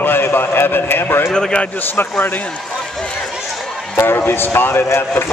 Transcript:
Play by Evan Hambrick. The other guy just snuck right in. Ball will be spotted at the